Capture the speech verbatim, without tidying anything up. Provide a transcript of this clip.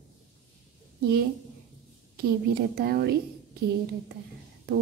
ये के बी रहता है और ये के रहता है। तो।